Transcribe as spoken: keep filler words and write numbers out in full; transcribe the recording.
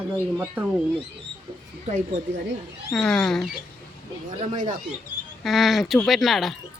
ఇది మొత్తం చుట్టూ అయిపోద్ది కానీ వర్రమైదాకు. చూపెట్టినాడా?